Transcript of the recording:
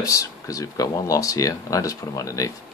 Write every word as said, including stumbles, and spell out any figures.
Because we've got one loss here, and I just put them underneath.